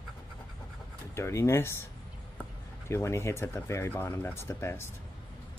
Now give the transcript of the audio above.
The dirtiness. Dude, when it hits at the very bottom, that's the best.